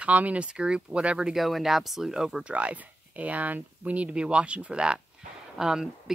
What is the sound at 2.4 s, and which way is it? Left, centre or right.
A woman's voice, right.